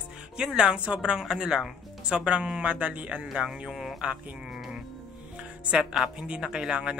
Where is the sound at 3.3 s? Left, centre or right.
Centre.